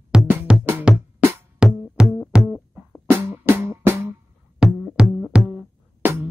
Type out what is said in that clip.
(no speech)